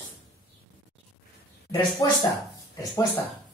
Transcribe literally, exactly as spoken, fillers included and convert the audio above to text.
Respuesta, respuesta.